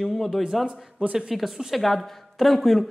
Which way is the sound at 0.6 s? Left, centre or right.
Right.